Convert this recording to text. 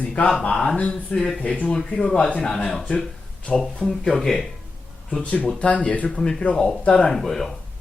그러니까 많은 수의 대중을 필요로 하진 않아요. 즉 저품격의 좋지 못한 예술품일 필요가 없다라는 거예요.